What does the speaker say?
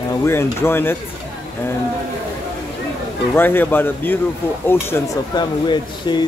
We're enjoying it, and we're right here by the beautiful ocean. So family, we're at Shades.